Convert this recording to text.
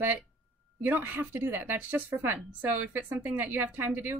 But you don't have to do that. That's just for fun. So if it's something that you have time to do,